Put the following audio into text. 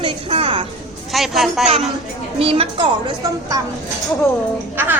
เลยค่ะ ใครผ่านไปนะ มีมะกอกด้วยส้มตำ โอ้โห อาหาร